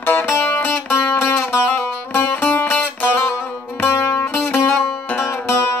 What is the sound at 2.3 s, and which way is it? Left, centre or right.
Music, left.